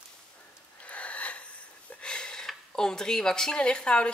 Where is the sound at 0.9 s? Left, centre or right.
Left.